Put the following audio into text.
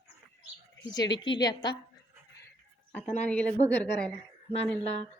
खिचडी केली आता. आता नाणी गेल्यात भगर करायला. नाणीला.